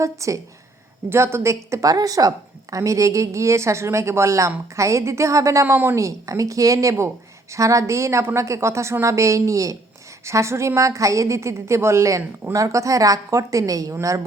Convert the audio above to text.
হচ্ছে, যত দেখতে পারো সব। আমি রেগে গিয়ে শাশুড়ি মাকে বললাম, খাইয়ে দিতে হবে না মামনি, আমি খেয়ে নেব, সারাদিন আপনাকে কথা শোনাবে এই নিয়ে। শাশুড়ি মা খাইয়ে দিতে দিতে বললেন, ওনার কথায় রাগ করতে নেই, ওনার।